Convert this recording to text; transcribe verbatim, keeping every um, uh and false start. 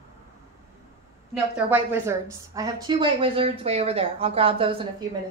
Nope, they're white wizards. I have two white wizards way over there. I'll grab those in a few minutes.